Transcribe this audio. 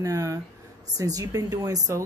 Since you've been doing so